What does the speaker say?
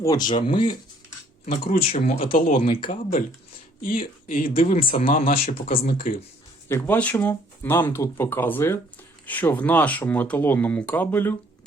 Отже, ми накручуємо еталонний кабель і дивимося на наші показники. Як бачимо, нам тут показує, що в нашому еталонному кабелю